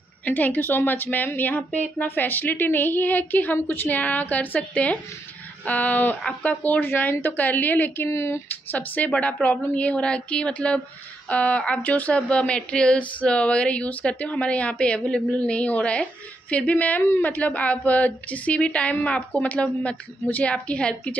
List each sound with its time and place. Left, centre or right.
0.2 s a woman's voice: left
6.9 s a woman's voice: left
8.1 s speech: left
8.5 s speech: left